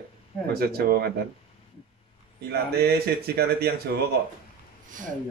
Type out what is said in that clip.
Basa Jawa ngoten. Ilate siji kali tiyang Jawa kok. Ayo.